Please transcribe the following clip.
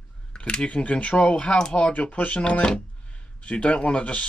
Because you can control how hard you're pushing on it, so you don't want to just